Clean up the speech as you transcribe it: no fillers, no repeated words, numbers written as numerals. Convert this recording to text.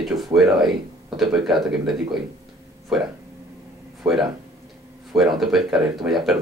Hecho fuera de ahí. No te puedes quedar hasta que me ahí. Fuera, fuera, fuera. No te puedes quedar ahí. Tú me hayas perdonado.